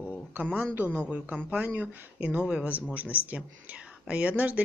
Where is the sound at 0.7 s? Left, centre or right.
Right.